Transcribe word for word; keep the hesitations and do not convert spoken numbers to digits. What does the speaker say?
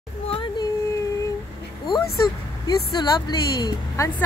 Good morning. Oh, so, you're so lovely. Handsome.